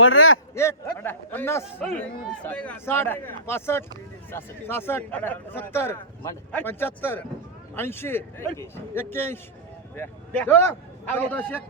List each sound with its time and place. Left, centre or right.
0.0 s a man's voice: left
0.5 s a man's voice: centre